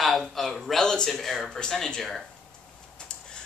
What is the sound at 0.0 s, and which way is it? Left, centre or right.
Speech, centre.